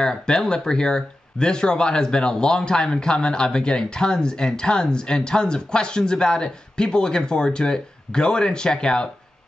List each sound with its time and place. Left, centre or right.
0.0 s speech: centre